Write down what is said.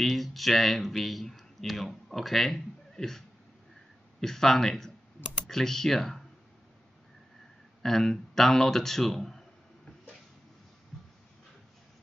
DJVU. Okay, if you found it, click here and download the tool.